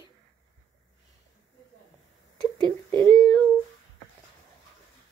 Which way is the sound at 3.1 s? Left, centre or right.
Centre.